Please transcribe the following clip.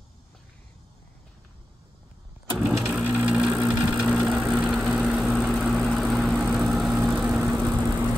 (no speech)